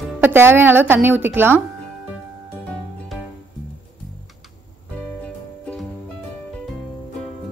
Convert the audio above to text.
இப்போ தேவையான அளவு தண்ணி ஊற்றிக்கலாம்.